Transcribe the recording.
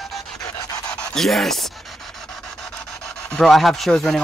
Yes! Bro, I have shows running.